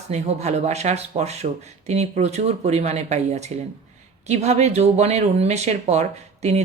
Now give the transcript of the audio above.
স্নেহ ভালোবাসার স্পর্শ তিনি প্রচুর পরিমাণে পাইয়াছিলেন। কিভাবে যৌবনের উন্মেষের পর তিনি